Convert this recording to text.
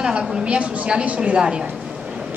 A l'economia social i solidària.